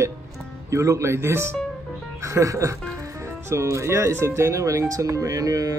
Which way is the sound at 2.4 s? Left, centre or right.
Right.